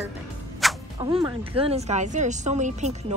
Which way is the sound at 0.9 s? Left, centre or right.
Centre.